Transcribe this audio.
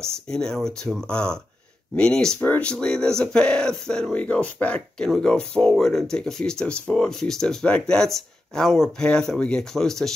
In our tum'ah. Meaning spiritually there's a path and we go back and we go forward and take a few steps forward, a few steps back. That's our path, and we get close to